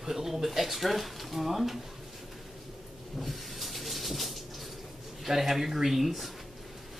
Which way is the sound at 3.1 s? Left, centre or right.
Centre.